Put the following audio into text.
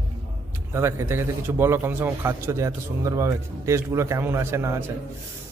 দাদা খেতে খেতে কিছু বলো, কমসে কম খাচ্ছ যে এত সুন্দরভাবে, টেস্টগুলো কেমন আছে না আছে?